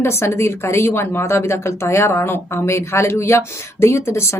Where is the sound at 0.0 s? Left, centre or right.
Left.